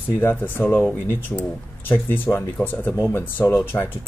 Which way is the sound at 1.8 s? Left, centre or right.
Left.